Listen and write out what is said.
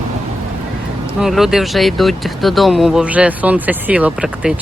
Ну, люди вже йдуть додому, бо вже сонце сіло практично.